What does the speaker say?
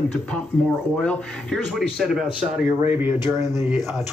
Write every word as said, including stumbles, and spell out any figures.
To pump more oil. Here's what he said about Saudi Arabia during the uh,